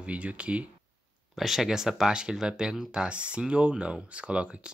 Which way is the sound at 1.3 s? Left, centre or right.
Centre.